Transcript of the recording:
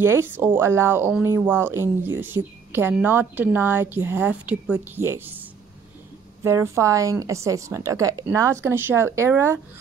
Yes or allow only while in use. You cannot deny it, you have to put yes. Verifying assessment. Okay, now it's going to show error.